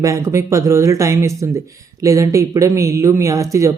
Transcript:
Bank మీకు 10 రోజులు time ఇస్తుంది. లేదంటే ఇప్పుడే మీ ఇల్లు, మీ ఆస్తి జప్తు.